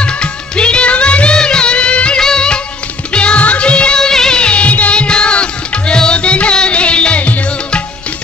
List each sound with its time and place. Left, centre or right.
0.0 s music: left
1.4 s music of bollywood: left
2.1 s music: centre
4.0 s music: centre
4.4 s music: left